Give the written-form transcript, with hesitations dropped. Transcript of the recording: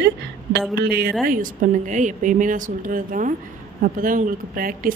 Double லேயராக use பண்ணுங்கள். எப்பயுமே நான் சொல்கிறது தான், அப்போ தான் உங்களுக்கு ப்ராக்டிஸ்.